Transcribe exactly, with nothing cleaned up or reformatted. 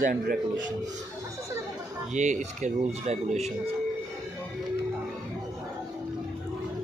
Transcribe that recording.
And regulations, ये इसके rules regulations.